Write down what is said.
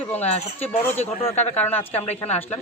এবং সবচেয়ে বড় যে ঘটনার কারণে আজকে আমরা এখানে আসলাম।